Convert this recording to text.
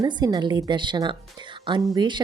ಮನಸ್ಸಿನಲ್ಲಿ ದರ್ಶನ. ಅನ್ವೇಷ.